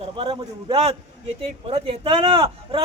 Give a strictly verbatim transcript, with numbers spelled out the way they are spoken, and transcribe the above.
दरबारामध्ये उभ्यात येथे परत येताना.